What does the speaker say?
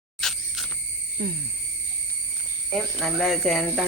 നല്ല ചേനത്തണ്ട്.